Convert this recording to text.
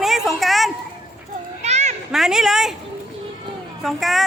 นี่สงกรานต์ มานี่เลย สงกรานต์